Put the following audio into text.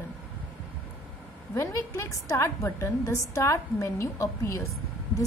When we click Start button, the Start menu appears.